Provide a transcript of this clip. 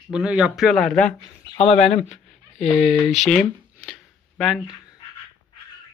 Bunu yapıyorlar da. Ama benim şeyim, ben.